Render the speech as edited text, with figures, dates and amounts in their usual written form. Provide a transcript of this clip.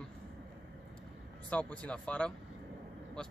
Stau puțin afară. Mă.